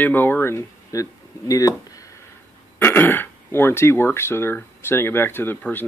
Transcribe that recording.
New mower, and it needed warranty work, so they're sending it back to the person.